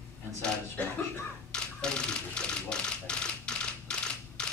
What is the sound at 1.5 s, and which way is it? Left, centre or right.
Typewriter, centre.